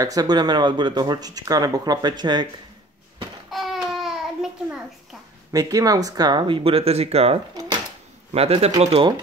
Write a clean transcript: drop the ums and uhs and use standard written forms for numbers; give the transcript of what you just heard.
Jak se bude jmenovat? Bude to holčička nebo chlapeček? Mickey Mouseka. Mickey Mouseka, jí budete říkat? Máte teplotu?